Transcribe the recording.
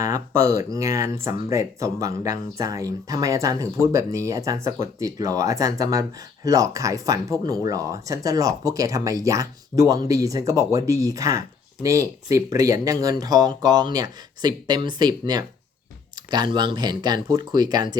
เปิดงานสำเร็จสมหวังดังใจทำไมอาจารย์ถึงพูดแบบนี้ อาจารย์สะกดจิตหรอ อาจารย์จะมาหลอกขายฝันพวกหนูหรอ ฉันจะหลอกพวกแกทำไมยะ ดวงดีฉันก็บอกว่าดีค่ะ นี่10เหรียญเนี่ยเงินทองกองเนี่ย10เต็ม10เนี่ย การวางแผนการพูดคุยการเจ